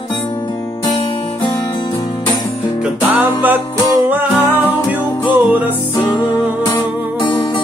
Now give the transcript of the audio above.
Cantava com a alma e o coração.